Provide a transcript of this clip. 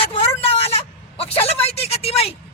वरून नाव आला, पक्षाला माहिती का ती बाई?